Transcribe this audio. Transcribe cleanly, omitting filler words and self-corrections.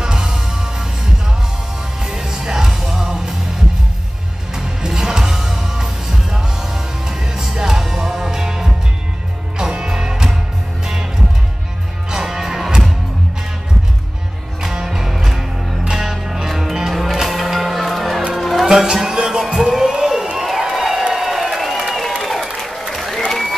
Comes the darkest hour. Here comes the darkest hour. Oh. Oh. Thank you, Liverpool.